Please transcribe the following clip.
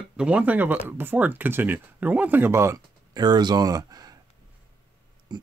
The one thing about, before I continue, the one thing about Arizona.